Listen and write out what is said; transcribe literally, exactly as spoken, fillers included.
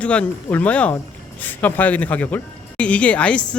한 얼마야? 한번 봐야겠네, 가격을. 이게 아이스.